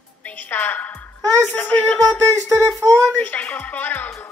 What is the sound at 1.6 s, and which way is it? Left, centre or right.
Speech, left.